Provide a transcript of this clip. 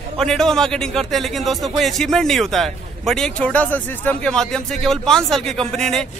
और network marketing करते हैं, लेकिन दोस्तों कोई अचीवमेंट नहीं होता है। बट एक छोटा सा सिस्टम के माध्यम से केवल 5 साल की कंपनी ने।